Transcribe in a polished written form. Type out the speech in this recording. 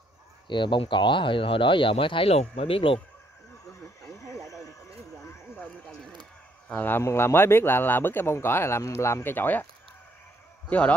Kìa, bông cỏ hồi đó giờ mới thấy luôn, mới biết luôn. Là mới biết là bứt cái bông cỏ là làm cây chổi á. Chứ hồi đó.